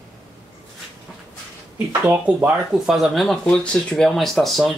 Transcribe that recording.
E toca o barco, faz a mesma coisa que se tiver uma estação.